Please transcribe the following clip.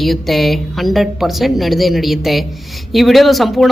ನಡೆಯುತ್ತೆ, 100% ನಡೆದೇ ನಡೆಯುತ್ತೆ. ಈ ವಿಡಿಯೋದ ಸಂಪೂರ್ಣ.